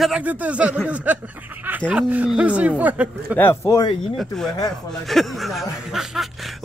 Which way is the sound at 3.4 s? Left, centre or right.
Left.